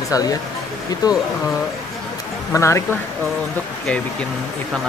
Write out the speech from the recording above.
Bisa lihat itu menarik lah untuk kayak bikin event.